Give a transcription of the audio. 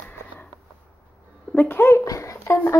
The cape, and